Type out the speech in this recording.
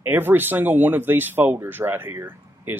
Every single one of these folders right here is